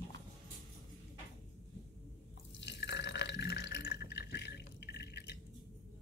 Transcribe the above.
(no speech)